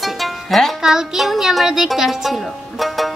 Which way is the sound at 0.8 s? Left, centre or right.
Centre.